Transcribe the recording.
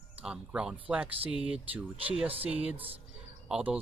Ground flaxseed to chia seeds, all those.